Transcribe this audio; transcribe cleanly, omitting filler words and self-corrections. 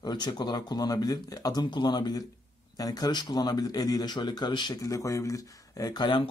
Ölçek olarak kullanabilir. Adım kullanabilir. Yani karış kullanabilir eliyle şöyle karış şekilde koyabilir. Kalem.